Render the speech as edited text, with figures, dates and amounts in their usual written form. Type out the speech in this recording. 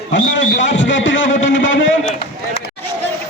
అందరూ గ్లాస్ గట్టిగా కొట్టండి బాబు.